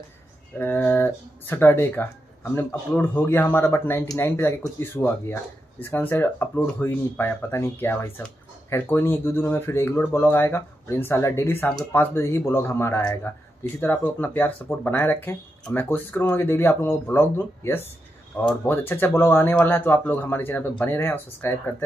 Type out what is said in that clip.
Saturday का हमने upload हो गया हमारा, बट 99 पे जाके कुछ इशू आ गया, जिसका आंसर अपलोड हो ही नहीं पाया, पता नहीं क्या भाई सब। खैर कोई नहीं, एक दो दिनों में फिर रेगुलर ब्लॉग आएगा और इंशाल्लाह डेली शाम के 5 बजे ही ब्लॉग हमारा आएगा। तो इसी तरह आप लोग अपना प्यार सपोर्ट बनाए रखें और मैं कोशिश करूँगा कि डेली आप लोगों को ब्लॉग दूँ। यस, और बहुत अच्छा अच्छा ब्लॉग आने वाला है, तो आप लोग हमारे चैनल पर बने रहें और सब्सक्राइब करते।